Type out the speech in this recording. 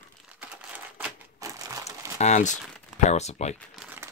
And power supply.